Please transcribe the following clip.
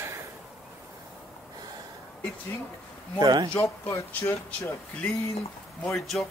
My job church clean, my job.